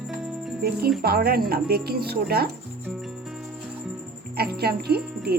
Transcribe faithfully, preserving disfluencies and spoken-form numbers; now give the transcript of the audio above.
Baking powder না, baking soda এক চামচি দিয়ে।